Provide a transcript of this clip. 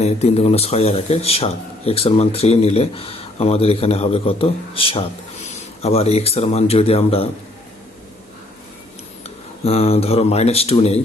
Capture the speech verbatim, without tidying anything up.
তিন দুগুণে ছয় আর একে সাত। এক্সের মান থ্রি নিলে আমাদের এখানে হবে কত? সাত। আবার এক্সের মান যদি আমরা আহ, ধরো মাইনাস টু নেই।